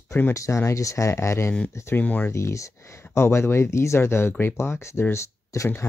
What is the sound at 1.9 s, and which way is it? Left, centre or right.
Speech, left.